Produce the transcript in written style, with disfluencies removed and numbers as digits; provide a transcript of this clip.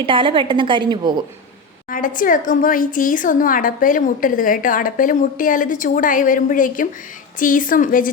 ഇട്ടാൽ പെട്ടെന്ന് കരിഞ്ഞു പോകും. അടച്ച് വെക്കുമ്പോൾ ഈ ചീസൊന്നും അടപ്പേൽ മുട്ടരുത് കേട്ടോ. അടപ്പേൽ മുട്ടിയാൽ ഇത് ചൂടായി വരുമ്പോഴേക്കും ചീസും.